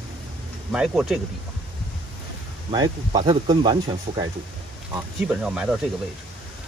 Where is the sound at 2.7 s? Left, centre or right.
Centre.